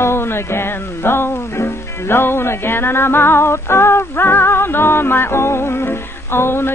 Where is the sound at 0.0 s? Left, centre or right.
Left.